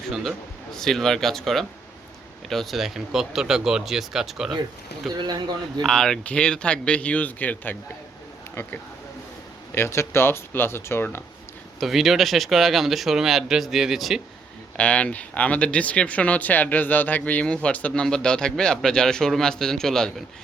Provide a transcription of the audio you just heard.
সুন্দর সিলভার কাজ করা। এটা হচ্ছে দেখেন কতটা গর্জিয়াস কাজ করা। আর ঘের থাকবে, হিউজ ঘের থাকবে। ওকে, এ হচ্ছে টপস প্লাস হচ্ছে ওড়না। তো ভিডিওটা শেষ করার আগে আমাদের শোরুমে অ্যাড্রেস দিয়ে দিচ্ছি, অ্যান্ড আমাদের ডিসক্রিপশন হচ্ছে অ্যাড্রেস দেওয়া থাকবে, imo WhatsApp number দেওয়া থাকবে। আপনারা যারা শোরুমে আসতে চান চলে আসবেন।